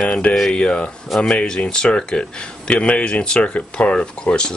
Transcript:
And a amazing circuit. The amazing circuit part, of course, is